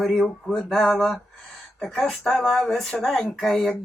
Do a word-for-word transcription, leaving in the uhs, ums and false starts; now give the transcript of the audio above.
Горілку дала, така стала веселенька, як.